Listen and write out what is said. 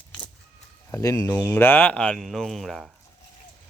খালি নোংরা আর নোংরা।